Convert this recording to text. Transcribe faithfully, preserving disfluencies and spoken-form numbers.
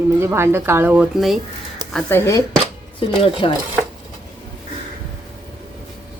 म्हणजे भांडं काळं होत नाही. आता हे चुलीवर ठेवायचं.